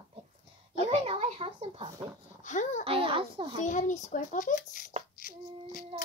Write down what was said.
You know I have some poppets. How? I also have. Do you have any square poppets? No.